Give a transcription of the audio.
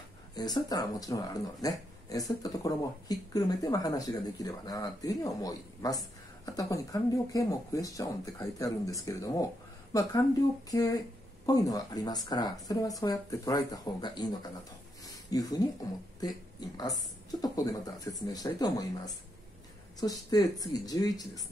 そういったのはもちろんあるのでね、そういったところもひっくるめて、まあ、話ができればなっていうふうに思います。あとはここに完了形もクエスチョンって書いてあるんですけれども、まあ、完了形っぽいのはありますから、それはそうやって捉えた方がいいのかなというふうに思っています。ちょっとここでまた説明したいと思います。そして次11です。